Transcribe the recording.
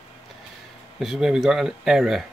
This is where we got an error.